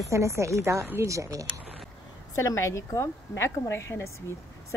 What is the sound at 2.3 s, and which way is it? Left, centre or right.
A woman's voice, left.